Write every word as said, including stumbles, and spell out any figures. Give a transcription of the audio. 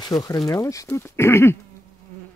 Охранялось тут.